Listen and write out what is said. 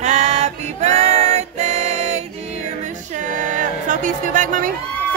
Happy birthday, dear Michelle. Sophie, scoot back, mommy.